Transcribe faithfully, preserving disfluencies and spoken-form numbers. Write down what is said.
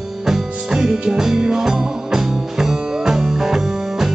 Still carry on.